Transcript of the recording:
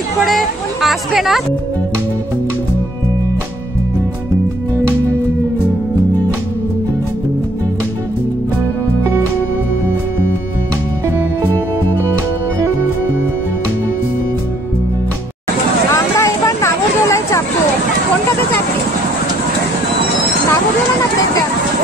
করে আসবে না। আমরা এবার নাগরদোলায় চাপবো। কোনটাতে চাপবি? নাগরদোলা না ব্রেক ডান্স?